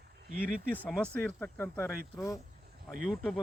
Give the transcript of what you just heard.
ಈ ರೀತಿ ಸಮಸ್ಯೆ ಇರ್ತಕ್ಕಂಥ ರೈತರು ಯೂಟ್ಯೂಬ್.